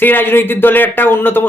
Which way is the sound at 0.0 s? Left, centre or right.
Left.